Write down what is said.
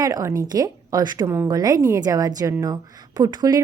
আর অনিকে অষ্টমঙ্গলায় নিয়ে যাওয়ার জন্য। ফুটকুলির।